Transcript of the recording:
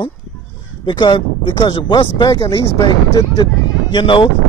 Because the West Bank and the East Bank, you know,